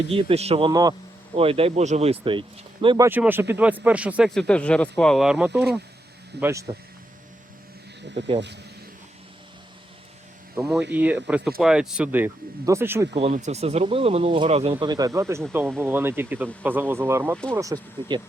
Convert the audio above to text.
Надіятися, що воно, ой, дай Боже, вистоїть. Ну і бачимо, що під 21 секцію теж вже розклали арматуру. Бачите? Отаке. Тому і приступають сюди. Досить швидко вони це все зробили. Минулого разу, я не пам'ятаю, 2 тижні тому було, вони тільки там позавозили арматуру, щось тут таке.